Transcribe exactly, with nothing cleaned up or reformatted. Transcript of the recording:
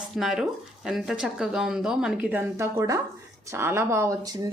చేస్తున్నారు. ఎంత చక్కగా ఉందో మనకి ఇదంతా కూడా చాలా బాగా వచ్చింది.